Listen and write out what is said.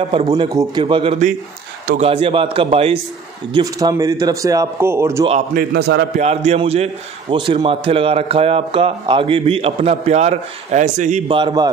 प्रभु ने खूब कृपा कर दी। तो गाज़ियाबाद का 22 गिफ्ट था मेरी तरफ से आपको, और जो आपने इतना सारा प्यार दिया मुझे वो सिर माथे लगा रखा है आपका। आगे भी अपना प्यार ऐसे ही बार बार।